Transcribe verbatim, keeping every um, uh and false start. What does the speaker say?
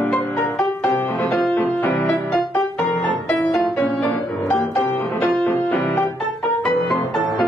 (no speech)